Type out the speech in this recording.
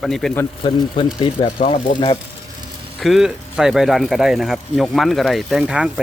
อันนี้เป็นเพิ่นติดแบบสองระบบนะครับ คือใส่ใบดันก็ได้นะครับ ยกมันก็ได้แต่งทางไป